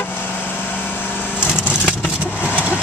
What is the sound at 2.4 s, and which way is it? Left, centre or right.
Vehicle, right.